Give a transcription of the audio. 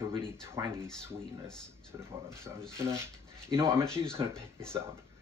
A really twangy sweetness to the bottom. So I'm just gonna, you know what, I'm actually just gonna pick this up.